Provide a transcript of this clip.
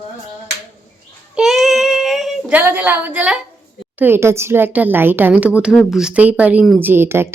জ্বালা জ্বালা আবার জ্বালা। তো এটা ছিল একটা লাইট। আমি তো প্রথমে বুঝতেই পারিনি যে এটা একটা।